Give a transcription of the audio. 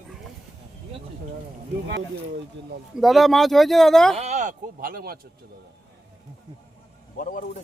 দাদা মাছ হয়েছে দাদা? হ্যাঁ, খুব ভালো মাছ হচ্ছে দাদা, বড় বড় উঠে।